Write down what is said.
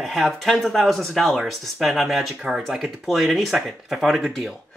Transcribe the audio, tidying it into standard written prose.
I have tens of thousands of dollars to spend on Magic cards I could deploy at any second if I found a good deal.